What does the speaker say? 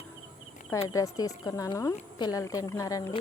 Fried rice తీసుకున్నాను. పిల్లలు తింటున్నారండి.